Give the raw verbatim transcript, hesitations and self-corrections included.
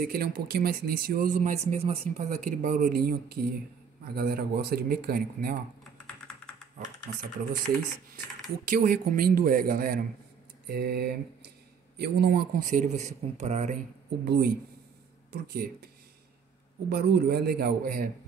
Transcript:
Que ele é um pouquinho mais silencioso, mas mesmo assim faz aquele barulhinho que a galera gosta de mecânico, né? Ó, ó, vou mostrar pra vocês. O que eu recomendo é, galera, é, eu não aconselho vocês comprarem o Bluey. Por quê? O barulho é legal, é.